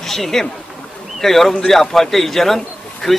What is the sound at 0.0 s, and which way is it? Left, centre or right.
A man's voice, centre.